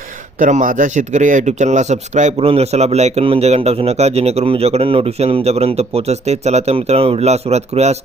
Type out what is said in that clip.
तर माझा शेतकरी या यूट्यूब चॅनलला सबस्क्राईब करून जसं बेल आयकन म्हणजे घंटा वाजवू नका, जेणेकरून माझ्याकडून नोटिफिकेशन तुमच्यापर्यंत पोहोचते. चला तर मित्रांनो, व्हिडिओला सुरुवात करूया.